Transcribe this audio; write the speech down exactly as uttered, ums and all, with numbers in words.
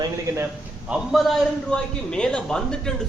எங்களுக்கு என்ன, ஐம்பதாயிரம் ரூபாய்க்கு மேல வந்துட்டுன்னு.